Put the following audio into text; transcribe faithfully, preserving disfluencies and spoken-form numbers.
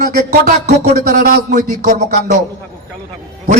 কটাক্ষ করে তারা রাজনৈতিক কর্মকাণ্ড।